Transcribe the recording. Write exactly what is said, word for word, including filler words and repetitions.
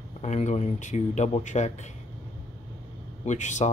I'm going to double check which side.